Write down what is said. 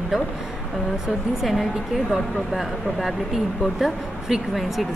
Out. So this NLTK dot probability import the frequency.